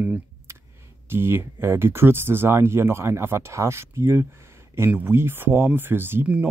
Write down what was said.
Die gekürzte Design hier noch ein Avatar-Spiel in Wii-Form für 7,99.